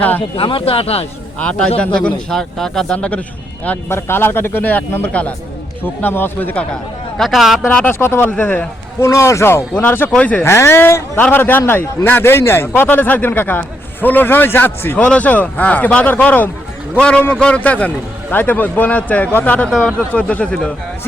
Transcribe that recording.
আমার তো 28। 28 দান দেখুন কাকা দানটা করে একবার কালার কাটি করে এক নম্বর কালার, শুকনা মস হয়েছে কাকা। কাকা আপনার 28 কত বলতেছে? 1500। 1500 কইছে? হ্যাঁ। তারপরে দেন নাই? না, দেই নাই। কত হলে ছাড় দিবেন কাকা? 1600 যাচ্ছি। 1600? হ্যাঁ। আজকে বাজার গরম। গরম গরম তা জানি। তাই তো মনে হচ্ছে, গত হাটে তো 1400 ছিল।